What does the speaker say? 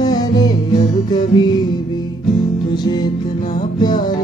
पहले अब कभी भी तुझे इतना प्यार।